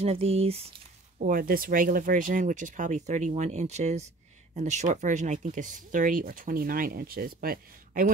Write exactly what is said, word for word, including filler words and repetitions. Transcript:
Of these, or this regular version, which is probably thirty-one inches, and the short version I think is thirty or twenty-nine inches. But I went